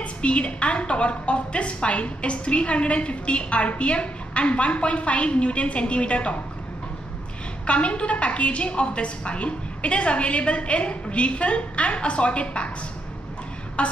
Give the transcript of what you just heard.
Speed and torque of this file is 350 RPM and 1.5 Newton centimeter torque. Coming to the packaging of this file, it is available in refill and assorted packs.